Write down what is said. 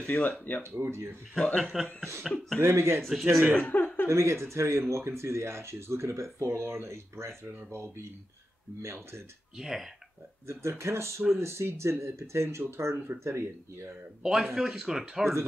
Feel it. Yep. Oh dear. So then we get to Tyrion. Then we get to Tyrion walking through the ashes, looking a bit forlorn that his brethren have all been melted. Yeah. They're kind of sowing the seeds into a potential turn for Tyrion here. Oh, I feel like he's going to turn.